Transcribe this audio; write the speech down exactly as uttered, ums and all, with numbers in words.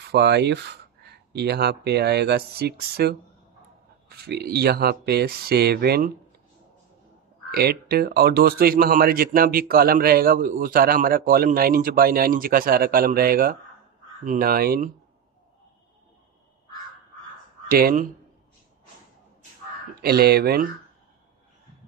Five, यहाँ पे आएगा सिक्स, यहाँ पे सेवन, एट। और दोस्तों इसमें हमारे जितना भी कॉलम रहेगा वो सारा हमारा column nine inch by nine inch का सारा कॉलम रहेगा। Nine, ten, eleven.